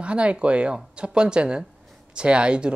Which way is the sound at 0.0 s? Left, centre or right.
Right.